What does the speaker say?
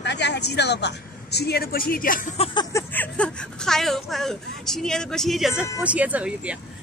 大家还记得了吧？去年的国庆节，还有，去年的国庆节是我先走一遍。